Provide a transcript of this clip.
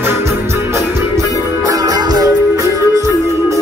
(no speech)